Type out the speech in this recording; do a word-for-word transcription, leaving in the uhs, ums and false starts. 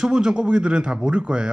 초보운전 꼬부기들은 다 모를 거예요.